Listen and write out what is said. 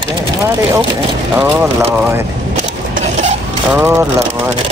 Why are they open? Oh Lord. Oh Lord.